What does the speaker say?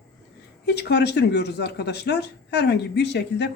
Hiç karıştırmıyoruz arkadaşlar. Herhangi bir şekilde.